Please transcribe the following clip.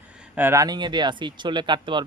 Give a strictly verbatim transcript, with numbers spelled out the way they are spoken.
রানিংয়ে দেওয়া আছে, ইচ্ছে হলে কাটতে পারবেন।